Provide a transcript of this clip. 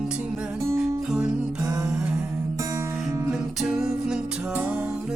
ที่มันพ้นผ่าน มันทุกข์มันทร